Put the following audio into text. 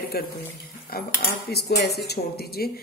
कर दूंगी। अब आप इसको ऐसे छोड़ दीजिए।